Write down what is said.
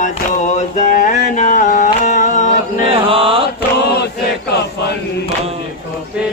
दो ज़ैनब, अपने हाथों से कफन मुझको।